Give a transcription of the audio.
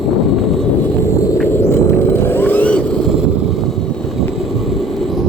(no speech)